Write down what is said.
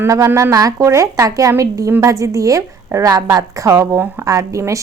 রান্নাবান্না না করে তাকে আমি ডিম ভাজি দিয়ে ভাত খাওয়াবো। আর ডিমের